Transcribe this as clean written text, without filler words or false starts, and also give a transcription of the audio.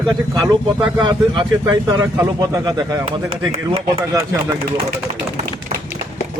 কাছে কালো পতাকা আছে তাই তারা কালো পতাকা দেখায়, আমাদের কাছে গেরুয়া পতাকা আছে, আমরা গেরুয়া পতাকা দেখাবো।